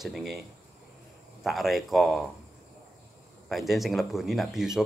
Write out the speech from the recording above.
Jenenge tak reka. Pancen sing ngleboni Nabi Yusuf.